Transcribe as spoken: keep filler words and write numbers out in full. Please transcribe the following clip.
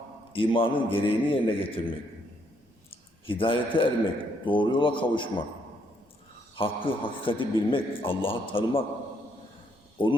İmanın gereğini yerine getirmek, hidayete ermek, doğru yola kavuşmak, hakkı, hakikati bilmek, Allah'ı tanımak, onun